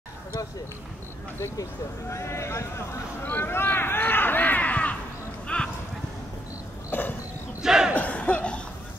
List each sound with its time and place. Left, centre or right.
2.0 s speech: left
3.3 s a sound: left
5.5 s clip-clop: centre
6.9 s a sound: left
7.6 s battle cry: centre
7.9 s battle cry: left